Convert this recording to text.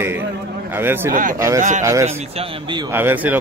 A ver si lo, a ver si lo.